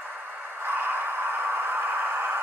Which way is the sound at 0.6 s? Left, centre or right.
Right.